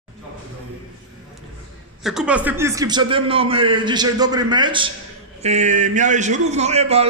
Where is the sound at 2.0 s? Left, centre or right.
Centre.